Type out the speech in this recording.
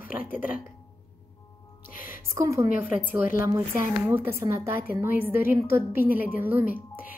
Frate drag. Scumpul meu frățior, la mulți ani, multă sănătate, noi îți dorim tot binele din lume.